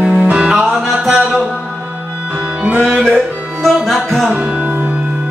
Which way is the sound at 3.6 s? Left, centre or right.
Centre.